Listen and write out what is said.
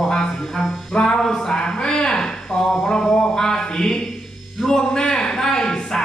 ภาษีครับ เราสามารถต่อพรบภาษี ล่วงหน้าได้